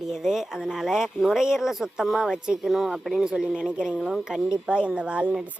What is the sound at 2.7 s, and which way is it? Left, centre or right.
Speech, centre.